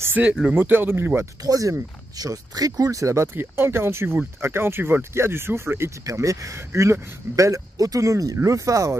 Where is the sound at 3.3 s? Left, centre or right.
Right.